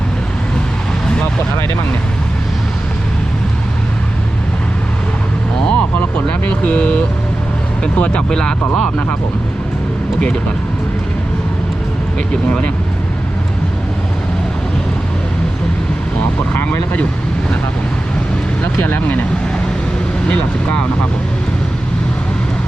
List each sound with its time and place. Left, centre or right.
5.6 s vehicle: left
7.9 s speech: left
8.4 s speech: centre
18.6 s speech: left
20.2 s speech: left